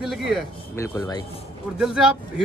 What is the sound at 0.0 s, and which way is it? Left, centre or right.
Speech, centre.